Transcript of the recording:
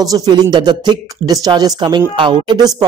Also feeling that the thick discharge is coming out, it is